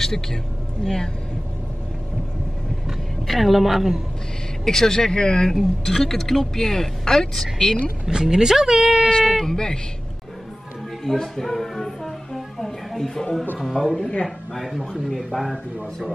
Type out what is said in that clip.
Stukje. Ja. Ik krijg een lamme arm. Ik zou zeggen, druk het knopje uit, in. We zien jullie zo weer. En stop hem weg. De eerste, ja, even open gehouden, Ja. Maar het mocht niet meer baten was.